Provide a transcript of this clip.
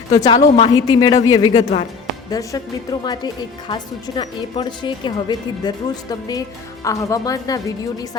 તો ચાલો માહિતી મેળવીએ વિગતવાર. દર્શક મિત્રો માટે એક ખાસ સૂચના એ પણ છે કે હવેથી દરરોજ તમને આ હવામાનના વિડીયોની.